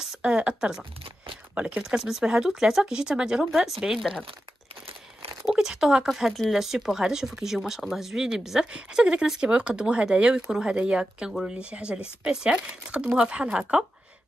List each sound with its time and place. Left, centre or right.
0.0 s a sound: centre
1.8 s speech: centre
5.5 s speech: centre
11.7 s speech: right